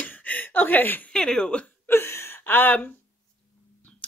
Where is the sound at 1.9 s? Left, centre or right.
Left.